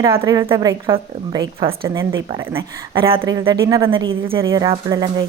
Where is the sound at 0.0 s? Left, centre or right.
Centre.